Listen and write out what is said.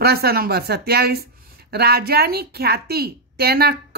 પ્રશ્ન નંબર 27, રાજાની ખ્યાતિ તેના